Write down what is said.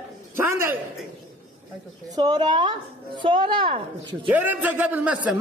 Sən də Sonra? Yerim çəkə bilməzsən.